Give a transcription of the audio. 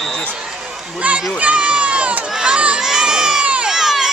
Just wouldn't do it this year.